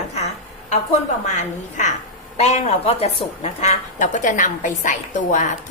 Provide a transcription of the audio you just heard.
นะคะ เอาข้นประมาณนี้ค่ะ แป้งเราก็จะสุกนะคะ เราก็จะนำไปใส่ตัว